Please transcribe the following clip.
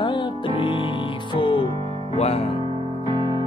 3 4 1။